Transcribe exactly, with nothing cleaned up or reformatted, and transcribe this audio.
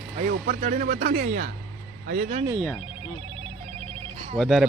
અહીંયા ઉપર ચડીને બતાવ ને, અહીંયા અહીંયા ચડ ને અહીંયા વધારે.